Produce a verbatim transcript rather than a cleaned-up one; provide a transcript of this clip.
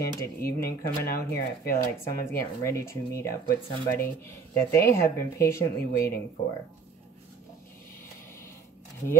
Enchanted Evening coming out here. I feel like someone's getting ready to meet up with somebody that they have been patiently waiting for.